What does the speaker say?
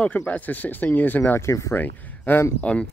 Welcome back to 16 Years and Now Kid 3. I'm